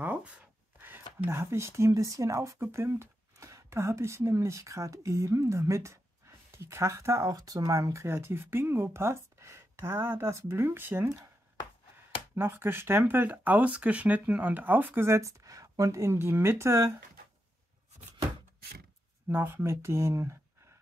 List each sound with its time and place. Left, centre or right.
0.0 s a sound: centre
1.2 s speech: right
12.4 s speech: right
19.2 s speech: right